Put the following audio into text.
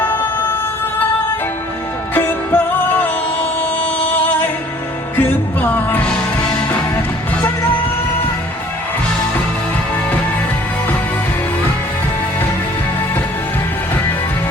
Goodbye, goodbye. 감사합니다.